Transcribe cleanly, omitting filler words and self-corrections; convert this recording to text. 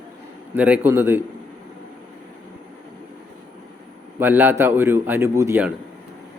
നിറയ്ക്കുന്നത് വല്ലാത്ത ഒരു അനുഭൂതിയാണ്.